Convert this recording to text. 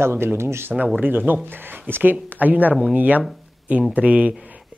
Donde los niños están aburridos. No, es que hay una armonía entre